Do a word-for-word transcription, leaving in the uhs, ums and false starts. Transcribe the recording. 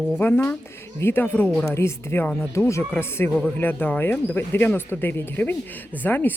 Від Аврора, різдвяна, дуже красиво виглядає. дев'яносто дев'ять гривень замість.